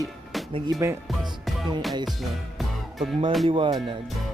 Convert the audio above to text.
Nag-iba yung eyes niya. Pag maliwanag,